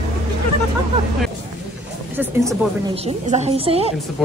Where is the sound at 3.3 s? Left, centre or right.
Centre.